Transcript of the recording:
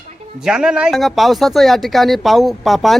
ज्यांना नाही सांगा, पावसाचं या ठिकाणी पाणी.